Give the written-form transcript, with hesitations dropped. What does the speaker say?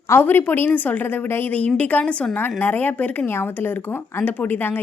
அவுரி பொடின்னு சொல்கிறத விட இதை இண்டிகான்னு சொன்னால் நிறையா பேருக்கு ஞாபகத்தில் இருக்கும். அந்த பொடி தாங்க.